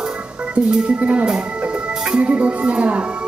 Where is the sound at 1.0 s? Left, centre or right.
Right.